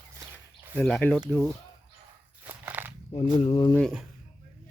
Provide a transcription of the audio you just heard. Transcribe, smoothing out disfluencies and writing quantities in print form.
หลายๆรถอยู่ วันนู้นวันนี้